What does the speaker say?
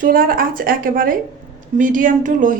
চুলার আঁচ একেবারে medium to low.